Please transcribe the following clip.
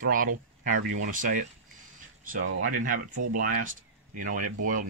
Throttle, however you want to say it. So I didn't have it full blast, you know, and it boiled.